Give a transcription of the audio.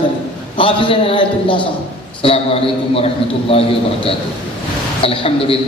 हाफिज़ इनायतुल्लाह साहब। अस्सलामु अलैकुम वरहमतुल्लाहि वबरकातुहू। अल्हम्दुलिल्लाह।